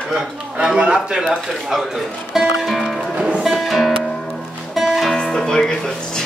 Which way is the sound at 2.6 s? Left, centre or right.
Centre.